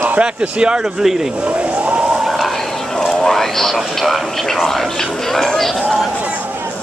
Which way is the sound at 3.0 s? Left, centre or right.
Centre.